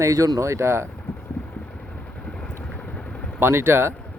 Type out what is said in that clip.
এই জন্য এটা পানিটা।